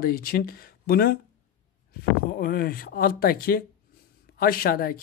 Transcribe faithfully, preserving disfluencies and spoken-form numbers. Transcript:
için bunu alttaki, aşağıdaki.